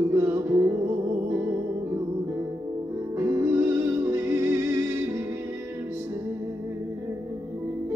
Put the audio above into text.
보혈을 흘림일세.